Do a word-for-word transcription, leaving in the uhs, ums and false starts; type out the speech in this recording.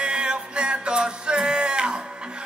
Не дожив.